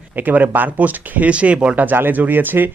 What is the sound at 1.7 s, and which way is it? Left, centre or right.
Speech, right.